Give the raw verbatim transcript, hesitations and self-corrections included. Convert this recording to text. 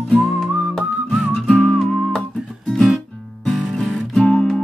(no speech)